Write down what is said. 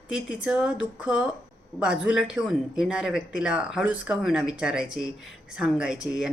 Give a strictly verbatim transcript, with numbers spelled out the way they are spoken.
ती तिचं दुःख बाजूला ठेवून येणाऱ्या व्यक्तीला हळूच का होईना विचारायची, सांगायची.